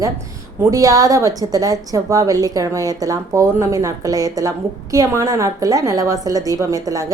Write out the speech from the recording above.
முடியாத பட்சத்தில் செவ்வாய் வெள்ளிக்கிழமை ஏற்றலாம், பௌர்ணமி நாட்களில் ஏற்றலாம், முக்கியமான நாட்களில் நிலவாசலில் தீபம் ஏற்றலாங்க.